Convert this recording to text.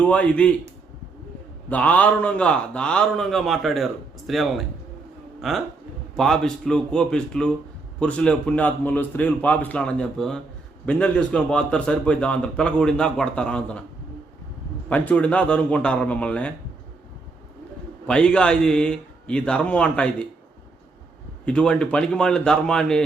ఇది దారుణంగా దారుణంగా మాట్లాడారు స్త్రీలని. పాపిస్టులు, కోపిస్టులు, పురుషులే పుణ్యాత్ములు, స్త్రీలు పాపిస్టులు అని చెప్పి బిందెలు తీసుకొని పోతారు, సరిపోయిద్దా అంటారు. పిలక ఊడిందా కొడతారు అంతన, పంచి ఊడిందా తరుముకుంటారు మిమ్మల్ని. పైగా ఇది ఈ ధర్మం అంట. ఇది ఇటువంటి పనికి మాలిన ధర్మాన్ని.